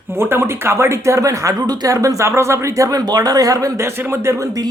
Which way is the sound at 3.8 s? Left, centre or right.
Right.